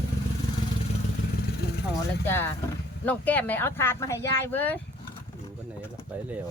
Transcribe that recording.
หนึ่งห่อแล้วจ้าน้องแก้มไม่เอาถาดมาให้ยายเว้ย อยู่กันไหนล่ะไปแล้ว